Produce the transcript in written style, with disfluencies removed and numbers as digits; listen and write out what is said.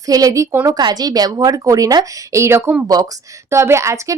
ফেলে দিই, কোনো কাজেই ব্যবহার করি না এই রকম বক্স। তবে আজকের